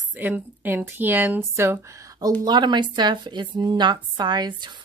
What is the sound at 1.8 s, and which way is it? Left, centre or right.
Speech, right.